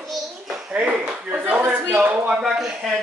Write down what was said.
Hey, you're going. No, I'm not going to hand.